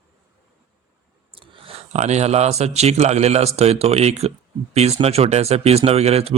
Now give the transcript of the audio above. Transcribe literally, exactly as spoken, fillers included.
आणि ह्याला असं चीक लागलेला असतोय, तो एक पीसनं, छोट्याशा पीसनं वगैरे.